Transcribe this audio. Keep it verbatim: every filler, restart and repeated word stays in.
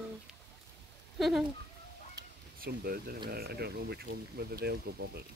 Some birds, anyway. I, I don't know which one, whether they'll go bother.